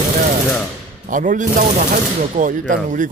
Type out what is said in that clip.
때문에 안 올린다고는 할 수는 없고 일단 우리.